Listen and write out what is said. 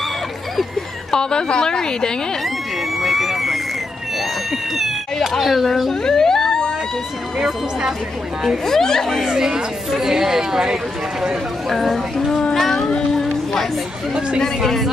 All those blurry, dang it. Yeah. Hello. It's